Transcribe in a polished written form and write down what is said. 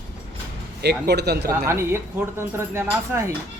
एक खोड तंत्रज्ञान. आणि एक खोड तंत्रज्ञान असं आहे.